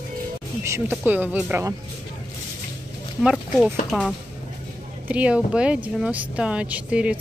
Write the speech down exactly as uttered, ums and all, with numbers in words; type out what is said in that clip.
В общем, такую выбрала. Морковка три эл бэ девяносто четыре.